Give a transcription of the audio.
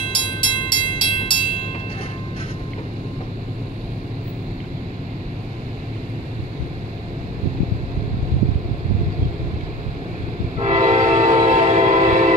(no speech)